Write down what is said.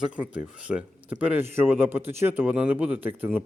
Закрутив, все. Тепер, якщо вода потече, то вона не буде текти на